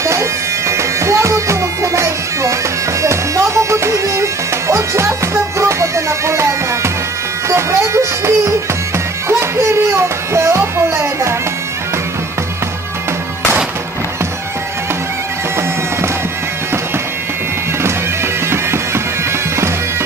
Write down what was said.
Днес цялото му семейство след много години участва в групата на Полена. Добре дошли, кукери от село Полена!